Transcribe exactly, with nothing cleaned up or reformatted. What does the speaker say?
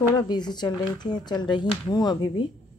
थोड़ा बिजी चल रही थी, चल रही हूँ अभी भी।